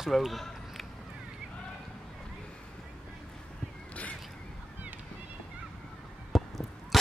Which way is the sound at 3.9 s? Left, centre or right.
Left.